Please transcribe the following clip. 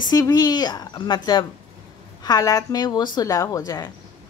किसी भी मतलब हालात में वो सुलह हो जाए।